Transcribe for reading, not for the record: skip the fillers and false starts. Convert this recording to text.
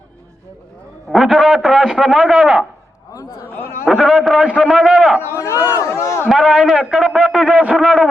గుజరాత్ రాష్ట్రమా కాదా? గుజరాత్ రాష్ట్రమా కాదా? మరి ఆయన ఎక్కడ పోటీ చేస్తున్నాడు?